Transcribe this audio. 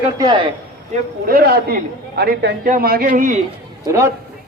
कार्यकर्ते आहे ते पुढे राहतील आणि त्यांच्या मागेही रथ.